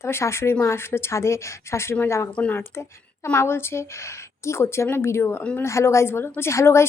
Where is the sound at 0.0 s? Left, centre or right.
Left.